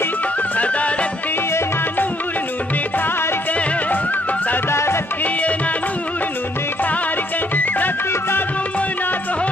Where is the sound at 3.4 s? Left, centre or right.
Left.